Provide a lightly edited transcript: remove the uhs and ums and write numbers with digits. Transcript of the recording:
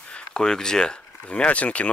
Кое-где вмятинки, но